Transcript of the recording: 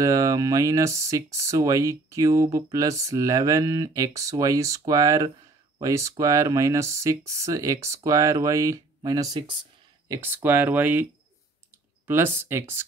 Minus 6 y cube plus 11 x y square y square minus 6 x square y minus 6 x square y plus x.